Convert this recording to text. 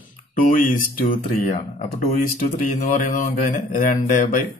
2:3 ആണ്. അപ്പൊ 2:3 എന്ന് പറയുന്നത് നമുക്ക് അതിനെ 2 ബൈ